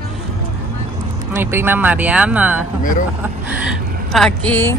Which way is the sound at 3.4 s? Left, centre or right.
Centre.